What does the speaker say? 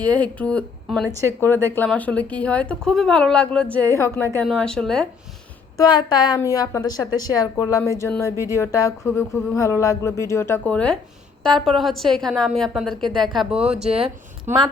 একটু মানে চেক করে দেখলাম আসলে কি হয়। তো খুবই ভালো লাগলো যেই হোক না কেন আসলে। তো আর তাই আমিও আপনাদের সাথে শেয়ার করলাম, এই জন্য ভিডিওটা খুবই খুবই ভালো লাগলো ভিডিওটা করে। তারপরে হচ্ছে এখানে আমি আপনাদেরকে দেখাবো যে।